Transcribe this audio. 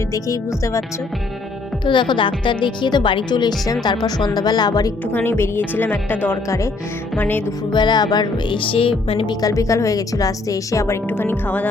দেখেই বুঝতে পারছো। তো দেখো ডাক্তার দেখিয়ে তো বাড়ি চলে এসেছিলাম। তারপর সন্ধ্যাবেলা আবার একটুখানি বেরিয়েছিলাম একটা দরকারে, মানে দুপুরবেলা আবার এসে মানে বিকাল বিকাল হয়ে গেছিলো আসতে, এসে আবার একটুখানি খাওয়া দাওয়া।